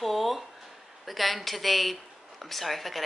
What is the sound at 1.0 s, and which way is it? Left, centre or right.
A woman's voice, centre.